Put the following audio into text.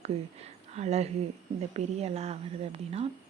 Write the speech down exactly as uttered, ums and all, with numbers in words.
அழகு. இந்த பெரிய லா வருது அப்படின்னா.